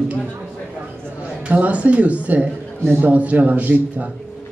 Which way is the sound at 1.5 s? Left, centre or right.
Right.